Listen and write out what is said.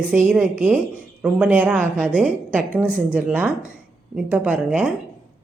செய்கிறதுக்கே ரொம்ப நேரம் ஆகாது, டக்குன்னு செஞ்சிடலாம். இப்போ பாருங்கள்.